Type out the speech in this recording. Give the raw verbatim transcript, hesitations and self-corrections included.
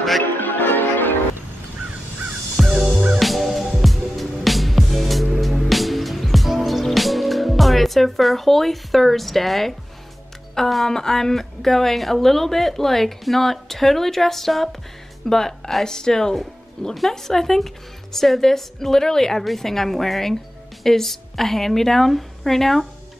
Alright, so for Holy Thursday, um, I'm going a little bit like not totally dressed up, but I still look nice, I think. So this, literally everything I'm wearing is a hand-me-down right now.